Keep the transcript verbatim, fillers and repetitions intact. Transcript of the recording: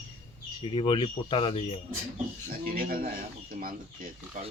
शिडी पडली पोटात आली. नाही, शिडी खाली नाही हा, फक्त मान दुखते तू काढू.